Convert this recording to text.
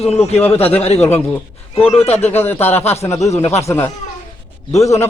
লোক কিভাবে তাদের বাড়ি ঘর ভাঙবো? কোর্টও তাদের কাছে তারা পারছে না, দুইজনে পারছে না, দুইজনে।